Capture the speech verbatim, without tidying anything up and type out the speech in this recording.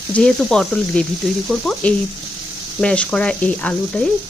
যেহেতু পটল গ্রেভি তৈরি করব, এই ম্যাশ করা এই আলুটাই।